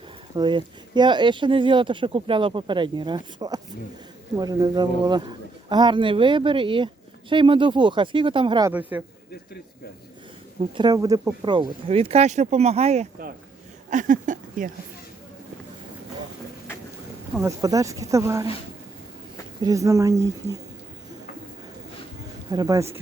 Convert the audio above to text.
Але я ще не з'їла те, що купляла попередній раз. Може, не забула. Гарний вибір і ще й медовуха. Скільки там градусів? Десь 35. Ну, треба буде попробувати. Від кашлю допомагає? Так. Ясно. Господарські товари різноманітні. Рибальські.